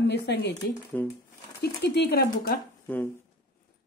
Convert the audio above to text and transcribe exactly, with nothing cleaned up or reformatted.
मिरसांगेची चिक्की तीख राबुका.